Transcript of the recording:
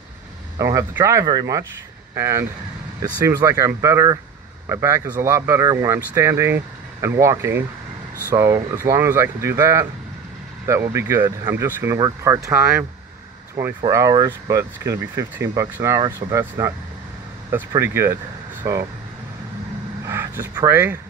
I don't have to drive very much, and it seems like I'm better. My back is a lot better when I'm standing and walking. So as long as I can do that, that will be good. I'm just going to work part-time, 24 hours, but it's going to be 15 bucks an hour, so that's pretty good. So just pray.